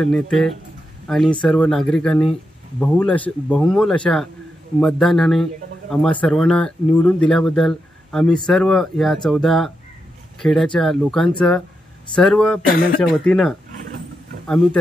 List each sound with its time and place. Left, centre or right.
0.0 s speech: centre